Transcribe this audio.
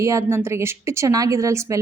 ಆದ ನಂತರ ಎಷ್ಟು ಚೆನ್ನಾಗಿ ಇದ್ರಲ್ಲಿ ಸ್ಮೆಲ್.